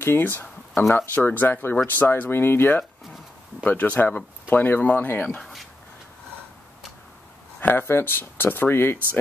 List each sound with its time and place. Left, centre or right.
0.0 s speech: left
3.6 s speech: left
7.6 s speech: left